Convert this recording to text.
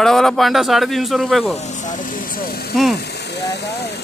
बड़ा वाला पांडा 350 रुपये को। 350। ये आएगा।